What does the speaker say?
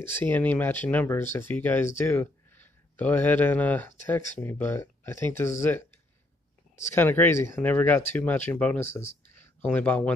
See any matching numbers. If you guys do, go ahead and text me. But I think this is it. It's kind of crazy. I never got two matching bonuses. Only bought one.